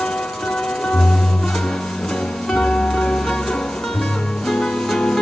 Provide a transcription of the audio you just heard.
(no speech)